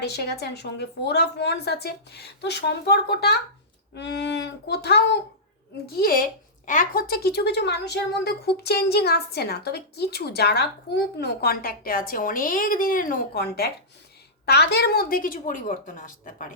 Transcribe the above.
এসে গেছে অ্যান্ড সঙ্গে four of wands আছে। তো সম্পর্কটা কোথাও গিয়ে এক হচ্ছে কিছু কিছু মানুষের মধ্যে খুব চেঞ্জিং আসছে না, তবে কিছু যারা খুব নো কন্ট্যাক্টে আছে, অনেক দিনের নো কন্ট্যাক্ট, তাদের মধ্যে কিছু পরিবর্তন আসতে পারে।